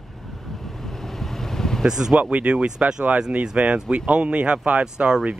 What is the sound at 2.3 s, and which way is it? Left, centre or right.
Speech, right.